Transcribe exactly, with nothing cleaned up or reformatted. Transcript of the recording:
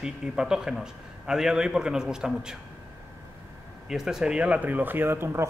Y, y patógenos. A día de hoy porque nos gusta mucho. Y este sería la trilogía de atún rojo.